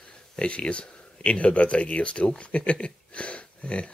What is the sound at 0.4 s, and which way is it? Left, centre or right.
Speech, left.